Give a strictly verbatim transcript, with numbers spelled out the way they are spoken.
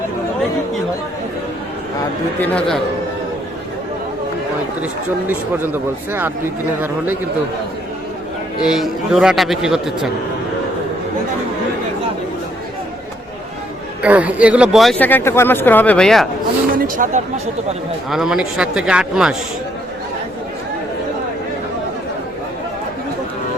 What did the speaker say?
দেখি কি হয়। আর দুই তিন হাজার, পঁয়ত্রিশ চল্লিশ পর্যন্ত বলছে। আর দুই তিন হাজার হলেই কিন্তু এই জোড়াটা বিক্রি করতে চান। এগুলো বয়স এক একটা কয় মাস করে হবে ভাইয়া? আনুমানিক সাত আট মাস হতে পারে ভাই। আনুমানিক সাত থেকে আট মাস।